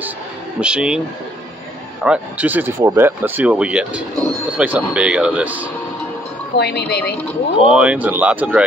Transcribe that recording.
Machine. All right, 264 bet. Let's see what we get. Let's make something big out of this. Coin me, baby. Ooh. Coins and lots of dragons.